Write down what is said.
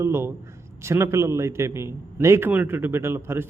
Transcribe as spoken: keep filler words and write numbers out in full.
చిన్నపిల్లలు అయితేమి అనేకమైనటువంటి బిడ్డల పరిస్థితి.